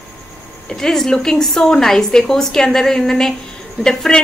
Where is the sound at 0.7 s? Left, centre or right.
Centre.